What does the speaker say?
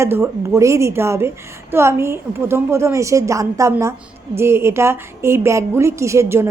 ভরেই দিতে হবে। তো আমি প্রথম প্রথম এসে জানতাম না যে এটা এই ব্যাগগুলি কিসের জন্য।